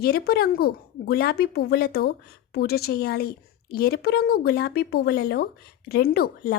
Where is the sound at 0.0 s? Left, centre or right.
Left.